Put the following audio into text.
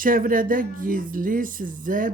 Çevrede gizli size.